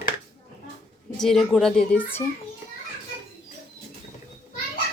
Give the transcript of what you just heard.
জিরে গুঁড়া দিয়ে দিচ্ছি।